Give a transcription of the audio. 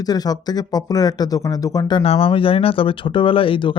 ভিতরে সব থেকে পপুলার একটা দোকান। দোকানটার নাম আমি জানি না, তবে ছোটবেলায় এই দোকান।